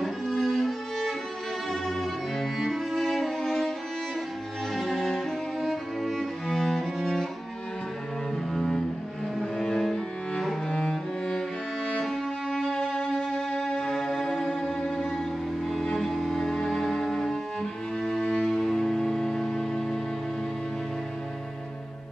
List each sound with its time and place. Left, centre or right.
0.0 s music: centre
4.7 s cello: centre
5.6 s music: centre
8.5 s cello: centre
10.7 s music: centre
12.0 s music: centre
18.2 s music: left
18.5 s music: centre